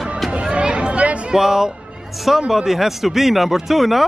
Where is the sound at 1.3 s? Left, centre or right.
Centre.